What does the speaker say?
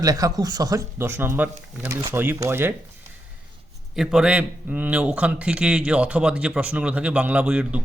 লেখা খুব সহজ, 10 নম্বর এখান থেকে সহজেই পাওয়া যায়। এরপরে ওখান থেকে যে অথবা যে প্রশ্নগুলো থাকে, বাংলা বইয়ের।